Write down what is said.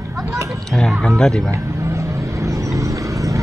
Ayan, ganda, di ba?